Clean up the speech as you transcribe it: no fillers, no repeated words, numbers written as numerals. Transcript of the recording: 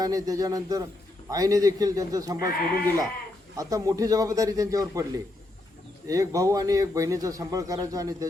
आणि त्याच्यानंतर आईने देखील त्यांचा सांभाळ सोडून दिला. आता मोठी जबाबदारी त्यांच्यावर पडली. एक भाऊ आणि एक बहिणीचा सांभाळ करायचा आणि.